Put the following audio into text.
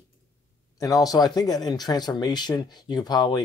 And also, I think that in transformation, you can probably